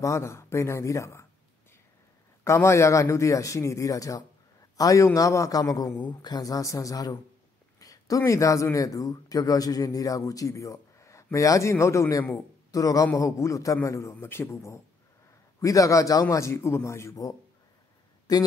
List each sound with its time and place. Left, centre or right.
0.0 s a man's voice: left
2.4 s a man's voice: left
5.9 s speech: left
7.8 s a sound: left
8.2 s a man's voice: left
12.7 s a man's voice: left
18.3 s speech: left